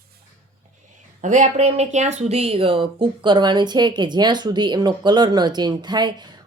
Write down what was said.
હવે આપણે એમને ક્યાં સુધી કૂક કરવાની છે કે જ્યાં સુધી એમનો કલર ન ચેન્જ થાય.